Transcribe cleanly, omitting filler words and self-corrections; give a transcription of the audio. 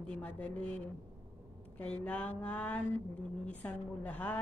Hindi madali. Kailangan linisan mo lahat.